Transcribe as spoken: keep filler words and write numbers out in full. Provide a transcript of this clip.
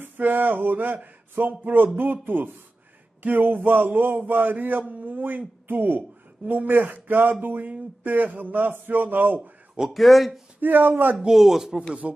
Ferro, né? São produtos que o valor varia muito no mercado internacional, ok? E Alagoas, professor?